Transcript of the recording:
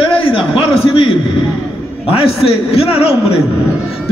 Pereira va a recibir a este gran hombre.